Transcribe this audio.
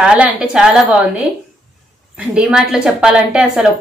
చాలా అంటే చాలా బాగుంది. డిమార్ట్ లో చెప్పాలంటే అసలు.